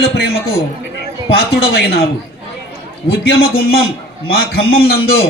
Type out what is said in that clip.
ప్రేమకు పాత్రుడవైనావు. ఉద్యమ గుమ్మం మా ఖమ్మం నందు.